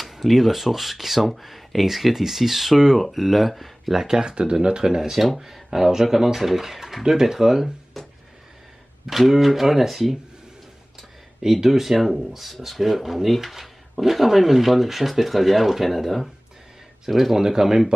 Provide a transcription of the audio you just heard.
les ressources qui sont inscrites ici sur la carte de notre nation. Alors, je commence avec deux pétroles, un acier et deux sciences, parce qu'on a quand même une bonne richesse pétrolière au Canada. C'est vrai qu'on a quand même pas